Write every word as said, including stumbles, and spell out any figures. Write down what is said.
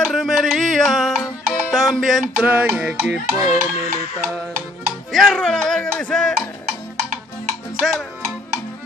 Armería, también traen equipo militar. ¡Fierro a la verga, dice! Tercera.